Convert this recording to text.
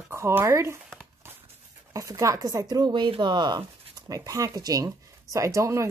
Card. I forgot because I threw away my packaging, so I don't know.